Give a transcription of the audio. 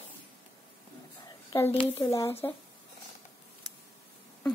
জলদি ওলাই আছে।